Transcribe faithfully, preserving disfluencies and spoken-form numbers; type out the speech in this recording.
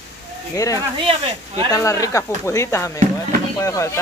Miren, aquí están las ricas pupusitas, amigos. Esto no puede faltar.